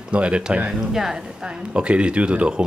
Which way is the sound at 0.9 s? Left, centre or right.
Centre.